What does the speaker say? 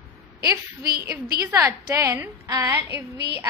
If these are 10 and if we